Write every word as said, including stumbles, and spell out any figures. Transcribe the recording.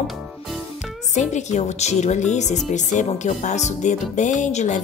Sempre que eu tiro ali, vocês percebam que eu passo o dedo bem de leve.